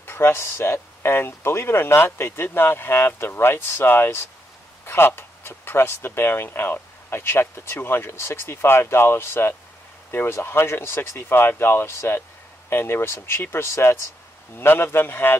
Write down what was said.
Press set, and believe it or not, they did not have the right size cup to press the bearing out. I checked the $265 set, there was a $165 set, and there were some cheaper sets. None of them had